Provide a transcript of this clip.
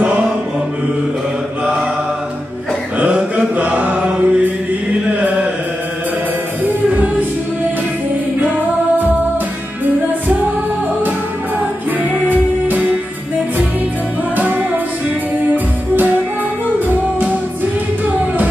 ထီၣ်ဘီမုၢ်အကျါ နကသးဝံၣ်ဒ်လဲၣ်. ယရူၤၡလ့ၣ်သ့ၣ်နီၣ် မုၢ်လၢ်ဆိအိၣ်ဘၣ်က့ၤ မဲာ်ထံတဖၣ်လီၤဆူ လၢဘၤဘူလိၣ်ထံကျိ